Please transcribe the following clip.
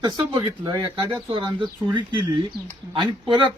तसं बघितलं, एखाद्या चोरानं जर चोरी केली आणि परत.